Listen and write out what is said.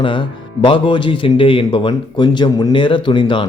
பாகோஜி சிண்டே என்பவன் கொஞ்சம் முன்னேற துணிந்தான்.